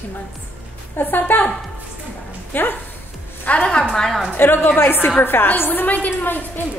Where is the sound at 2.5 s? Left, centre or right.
Left.